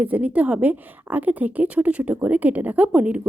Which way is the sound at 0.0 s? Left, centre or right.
Right.